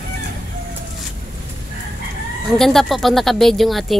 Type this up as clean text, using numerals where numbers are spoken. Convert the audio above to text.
Ang ganda po pag nakabed yung ating